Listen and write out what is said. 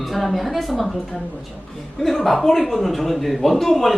사람에 한해서만 그렇다는 거죠. 네. 근데 그럼 맞벌이부는 저는 이제 원더우먼이.